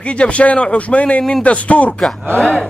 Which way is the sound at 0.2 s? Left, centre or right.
Left.